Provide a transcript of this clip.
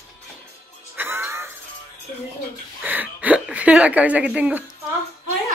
¿Qué es eso? Mira la cabeza que tengo. Ah, ay.